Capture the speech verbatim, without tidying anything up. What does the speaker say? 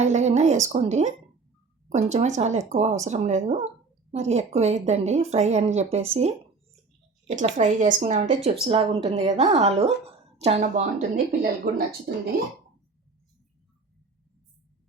Oil అయినా వేసుకోండి, కొంచెమే చాలా, ఎక్కువ అవసరం లేదు. మరి ఎక్కువ వేయద్దండి ఫ్రై అని చెప్పేసి. ఇట్లా ఫ్రై చేసుకున్నామంటే చిప్స్ లాగా ఉంటుంది కదా ఆలు, చాలా బాగుంటుంది, పిల్లలకి కూడా నచ్చుతుంది.